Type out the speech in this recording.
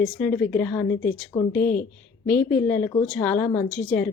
కృష్ణుడి విగ్రహాన్ని తెచ్చుకుంటే మీ పిల్లలకు చాలా మంచి జరుగుతుంది.